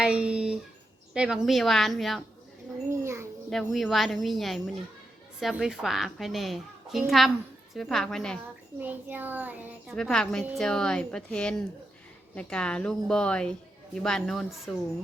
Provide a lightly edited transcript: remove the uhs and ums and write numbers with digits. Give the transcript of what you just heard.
ได้บักมี่หวานพี่น้อง มันมีใหญ่ ได้บักมี่หวาน ได้บักมี่ใหญ่มื้อนี้ สิเอาไปฝากไผแน่ คิงคำ สิไปฝากไผแน่ แม่จอย สิไปฝากแม่จอย ป้าเทน แล้วก็ลุงบอย อยู่บ้านโนนสูง